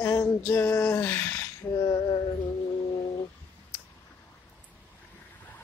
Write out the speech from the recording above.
And.